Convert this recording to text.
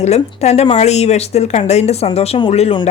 തന്റെ മകളെ ഈ വേഷത്തിൽ കണ്ടതിന്റെ സന്തോഷം ഉള്ളിലുണ്ടായിരുന്നു.